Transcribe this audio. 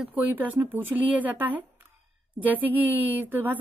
कोई प्रश्न पूछ लिया जाता है, जैसे कि।